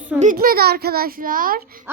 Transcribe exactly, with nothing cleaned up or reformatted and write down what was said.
Bitmedi arkadaşlar.